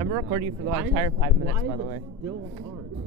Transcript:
I'm recording you for the entire 5 minutes, by the way. Still hard.